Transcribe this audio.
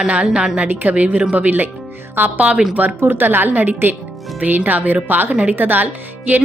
ஆனால் நான் நடிக்கவே விரும்பவில்லை. அப்பாவின் வற்புறுத்தலால் நடித்தேன். வேண்டா வெறுப்பாக நடித்ததால்.